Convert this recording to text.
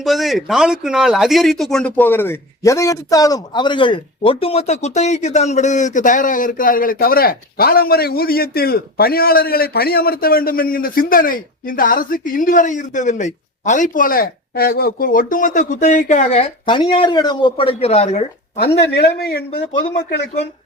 என்பது நாளுக்கு நாள் அதிகரித்துக் கொண்டு போகிறது. எதை எடுத்தாலும் அவர்கள் ஒட்டுமொத்த குத்தகைக்கு தான் விடுவதற்கு தயாராக இருக்கிறார்களே தவிர காலமுறை ஊதியத்தில் பணியாளர்களை பணியமர்த்த வேண்டும் என்கின்ற சிந்தனை இந்த அரசுக்கு இன்று வரை இருந்ததில்லை. அதை போல ஒட்டுமொத்த குத்தகைக்காக தனியாரிடம் ஒப்படைக்கிறார்கள். அந்த நிலைமை என்பது பொதுமக்களுக்கும்